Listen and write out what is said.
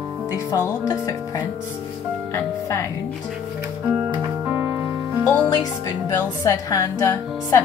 They followed the footprints and found... "Only spoonbills," said Handa.